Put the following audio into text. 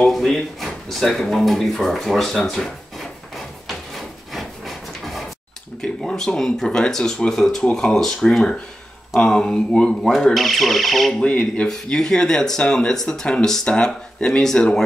Cold lead. The second one will be for our floor sensor. Okay, Warmzone provides us with a tool called a screamer. We wire it up to our cold lead. If you hear that sound, that's the time to stop. That means that a wire